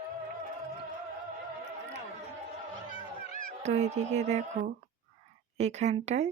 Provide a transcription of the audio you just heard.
তো এদিকে দেখো এখানটায়।